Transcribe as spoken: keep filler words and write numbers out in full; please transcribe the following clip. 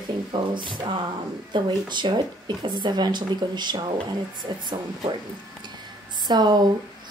Goes um, the way it should, because it's eventually gonna show, and it's, it's so important. So.